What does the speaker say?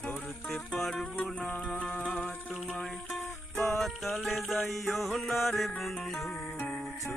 ধরতে পারবো না তোমায়, পাতালে যাইও না রে বন্ধু।